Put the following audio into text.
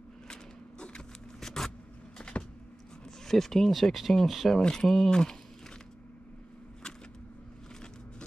15, 16, 17.